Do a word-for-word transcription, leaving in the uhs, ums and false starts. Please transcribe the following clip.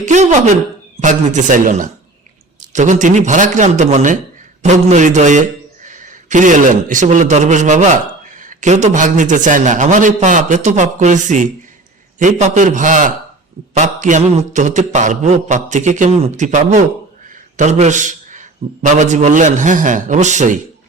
কেউ পাপের ভাগ নিতে চাইল না। তখন তিনি ভারাক্রান্ত মনে ভগ্ন হৃদয়ে ফিরে এলেন। এসে বলল, দরবেশ বাবা, কেউ তো ভাগ নিতে চায় না, আমার এই পাপ, এত পাপ করেছি, এই পাপের ভা পাপ কি আমি মুক্ত হতে পারবো? পাপ থেকে কি আমি মুক্তি পাবো? দরবেশ বাবাজি বললেন, হ্যাঁ হ্যাঁ অবশ্যই।